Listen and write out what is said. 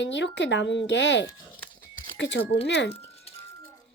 이렇게 남은 게 이렇게 접으면.